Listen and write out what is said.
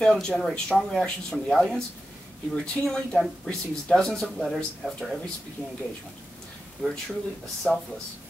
Fail to generate strong reactions from the audience. He routinely receives dozens of letters after every speaking engagement. You are truly a selfless